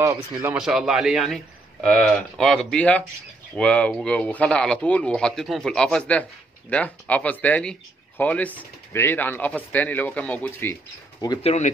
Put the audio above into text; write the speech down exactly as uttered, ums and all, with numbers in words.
بسم الله ما شاء الله عليه يعني، آه أعجب بيها وخدها على طول وحطيتهم في القفص ده. ده قفص تاني خالص بعيد عن القفص التاني اللي هو كان موجود فيه، وجبت له.